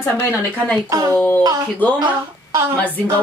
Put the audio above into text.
Ambayo inaonekana iko Kigoma, Mazinga.